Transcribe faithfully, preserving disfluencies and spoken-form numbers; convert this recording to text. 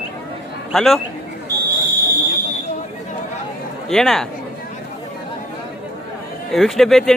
Hello, ಏನ Vicks ಡಬ್ಬಿ ಐತಿ?